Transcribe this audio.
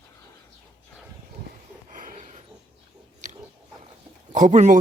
겁을 먹.